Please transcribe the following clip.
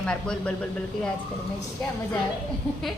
મારે બોલ બોલ બોલ બોલ કર્યા જ કરે. મેં કીધું ક્યાં મજા આવે.